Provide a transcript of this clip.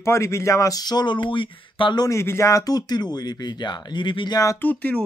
Poi ripigliava solo lui, palloni li pigliava tutti lui, li ripigliava tutti lui.